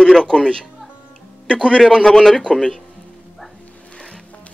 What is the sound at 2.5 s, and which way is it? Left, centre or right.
Speech, left.